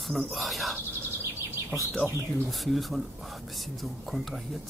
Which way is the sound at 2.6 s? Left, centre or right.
Centre.